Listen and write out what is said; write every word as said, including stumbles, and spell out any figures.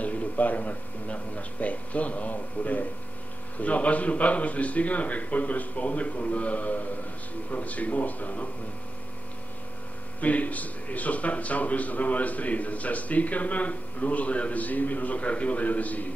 Sviluppare una, una, un aspetto, no? Oppure così. No, va sviluppato questo di Stickerman che poi corrisponde con la, sì, quello che ci mostra, no? Mm. Quindi in sostanza, diciamo che questo dobbiamo restringere, cioè Stickerman, l'uso degli adesivi, l'uso creativo degli adesivi.